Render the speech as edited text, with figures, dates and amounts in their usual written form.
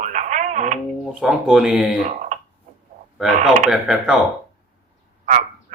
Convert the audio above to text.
ล่ะ โอ้ สองตัวนี่ 898 89 ครับ